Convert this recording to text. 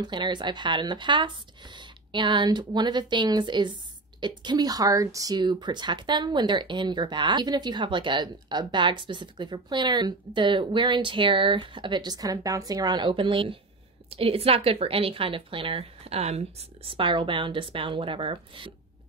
Planners I've had in the past. And one of the things is it can be hard to protect them when they're in your bag. Even if you have like a bag specifically for planner, the wear and tear of it just kind of bouncing around openly, it's not good for any kind of planner, spiral bound, disc bound, whatever.